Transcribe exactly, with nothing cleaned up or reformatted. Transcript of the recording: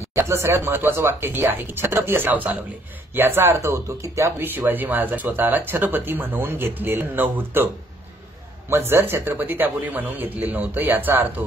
यातलं सगळ्यात महत्वाचं वाक्य हे आहे की छत्रपती असे नाव चालवले. याचा अर्थ होतो की त्यापूर्वी शिवाजी महाराजांनी स्वतःला छत्रपती म्हणून घेतलेलं नव्हतं. मग जर छत्रपती त्यापूर्वी म्हणून घेतलेलं नव्हतं, याचा अर्थ.